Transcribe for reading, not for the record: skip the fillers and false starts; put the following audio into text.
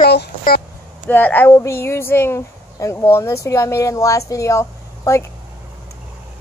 That I will be using, and well, in this video I made it in the last video, like,